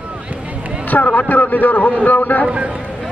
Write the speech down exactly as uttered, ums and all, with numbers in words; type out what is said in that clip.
ଚାର ଭାଟିର ନିଜର ହୋମ ଗ୍ରାଉଣ୍ଡ।